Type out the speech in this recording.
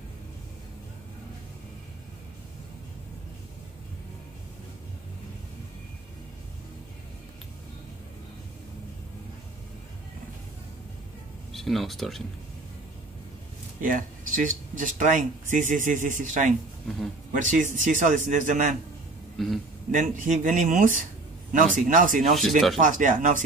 See, now starting. Yeah, she's just trying. See, she's trying. But she saw this. There's a man. Then when he moves, now see, now she went fast. Yeah, now see.